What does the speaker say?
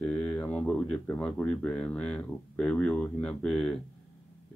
Che amombe'u jepéma kuri peẽme upégui ou hína pe.